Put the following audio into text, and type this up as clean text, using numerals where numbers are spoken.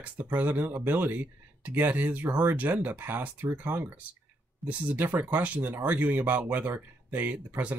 The president's ability to get his or her agenda passed through Congress. This is a different question than arguing about whether the president